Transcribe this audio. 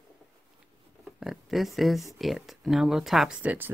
But this is it. Now we'll top stitch.